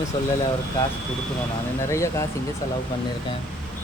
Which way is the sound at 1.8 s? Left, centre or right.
Centre.